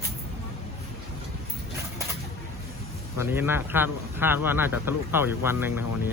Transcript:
วันนี้น่าคาดว่าน่าจะทะลุเป้าอีกวันหนึ่งนะครับวันนี้